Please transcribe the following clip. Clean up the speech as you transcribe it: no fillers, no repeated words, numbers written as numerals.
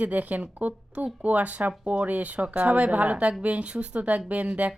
দেখেন কত কুয়াশা পড়ে সকাল। সবাই ভালো থাকবেন, সুস্থ থাকবেন। দেখা।